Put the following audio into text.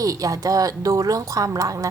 อยากจะดูเรื่องความรักนะ